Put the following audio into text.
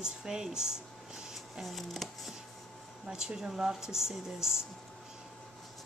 Face, and my children love to see this.